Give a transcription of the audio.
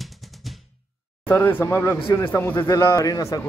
Tardes, amable afición, estamos desde la Arena San José.